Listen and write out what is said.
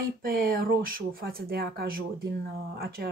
Pe roșu față de acaju din aceeași.